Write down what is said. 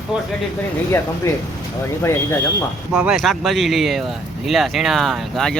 Shorts edit કરીને થઈ ગયા કમ્પ્લીટ. હવે નીકળીએ સીધા જમવા. ભાઈ શાકભાજી લઈએ આવ્યા, લીલા શેણા, ગાજર.